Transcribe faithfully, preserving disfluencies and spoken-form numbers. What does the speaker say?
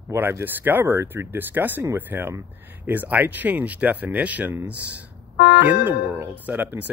What I've discovered through discussing with him is I change definitions in the world, set up and say,